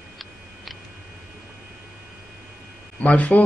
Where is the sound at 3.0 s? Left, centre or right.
Left.